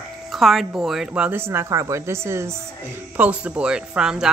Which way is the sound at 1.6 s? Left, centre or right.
Right.